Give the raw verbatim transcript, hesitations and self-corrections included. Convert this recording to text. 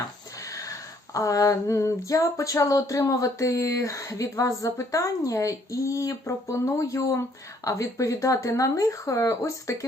Я почала отримувати від вас запитання і пропоную відповідати на них ось в таких.